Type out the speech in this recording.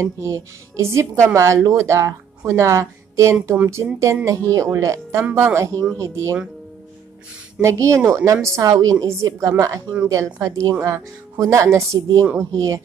Hi. Egypt gama lut a huna ten tum chinten na hi uleh tambang a hing hi ding. Na gin uh namsau in Egypt gamah a hing del pha ding a, hunah na si ding uhi.